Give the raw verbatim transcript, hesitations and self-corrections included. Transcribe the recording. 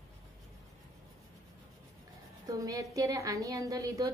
તો મેં અત્યારે આની અંદર લીધો.